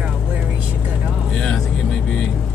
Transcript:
Out where he should get off. Yeah, I think it may be.